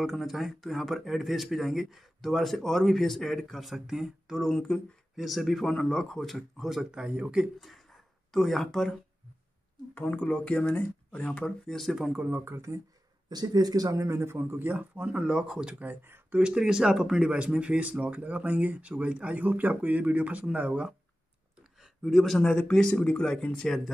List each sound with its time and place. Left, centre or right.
0.0 s speech: centre
8.3 s speech: centre
9.9 s speech: left; by 12.1 s centre
12.3 s speech: right
13.3 s speech: right; by 15.7 s centre
15.8 s speech: right
16.3 s speech: centre
22.0 s speech: centre